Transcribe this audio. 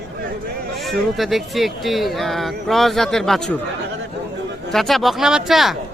শুরুতে দেখছি একটি ক্রস জাতের বাছুর। চাচা, বকনা বাচ্চা?